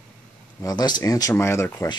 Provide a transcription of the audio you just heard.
Well, let's answer my other question.